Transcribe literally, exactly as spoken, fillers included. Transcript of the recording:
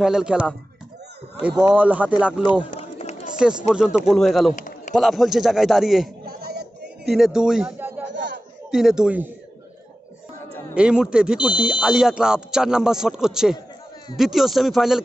Final খেলা। এই বল হাতে লাগলো, শেষ পর্যন্ত গোল হয়ে গেল। ফলাফল যে জায়গায় দাঁড়িয়ে তিনে দুই, তিনে দুই। এই মুহূর্তে ভেকুরডি আলিয়া ক্লাব চার নাম্বার শট করছে দ্বিতীয় সেমিফাইনাল।